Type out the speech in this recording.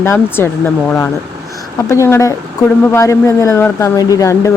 രണ്ടാം ചേട്ടന്റെ മോളാണ്. അപ്പം ഞങ്ങളുടെ കുടുംബ പാരമ്പര്യം നിലനിർത്താൻ വേണ്ടി രണ്ട്.